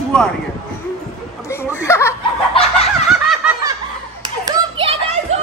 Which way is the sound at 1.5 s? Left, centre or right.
Centre.